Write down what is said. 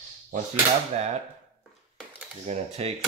Once you have that, you're gonna take